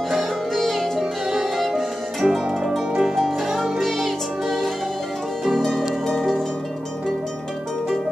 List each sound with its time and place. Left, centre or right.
0.5 s music: centre
2.2 s harp: centre
3.0 s music: centre